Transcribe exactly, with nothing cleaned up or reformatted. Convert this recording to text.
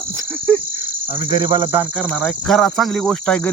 आम्ही गरीबाला दान करणार आहे. करा, चांगली गोष्ट आहे. गरीब.